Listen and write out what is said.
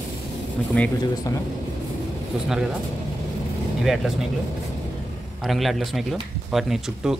మీకు మేకులు చూపిస్తాను, చూస్తున్నారు కదా, ఇవి అడ్లస్ మేకులు, అరంగుల అడ్లస్ మేకులు. వాటిని చుట్టూ